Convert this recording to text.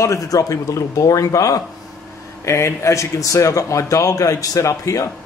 Decided to drop in with a little boring bar, and as you can see, I've got my dial gauge set up here.